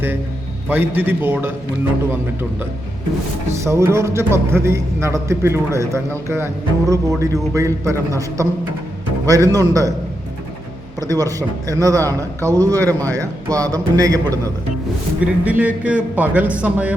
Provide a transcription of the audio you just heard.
വൈദ്യുതി ബോർഡ് മുന്നോട്ട് വന്നിട്ടുണ്ട്. സൗരോർജ പദ്ധതി നടത്തിപ്പിലൂടെ തങ്ങൾക്ക് 500 കോടി രൂപയിൽ പരം നഷ്ടം വരുന്നുണ്ട് പ്രതിവർഷം എന്നതാണ് കൗതുകകരമായ വാദം ഉന്നയിക്കപ്പെടുന്നത്. ഗ്രിഡിലേക്ക് പകൽ സമയം.